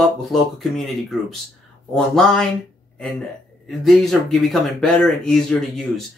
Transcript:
Up with local community groups online, and these are becoming better and easier to use.